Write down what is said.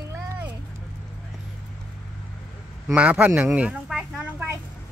เลย หมาพันธุ์หยังนี่ นอนลงไป นอนลงไป